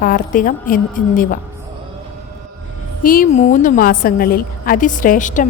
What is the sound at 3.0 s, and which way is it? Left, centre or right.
A woman's voice, left.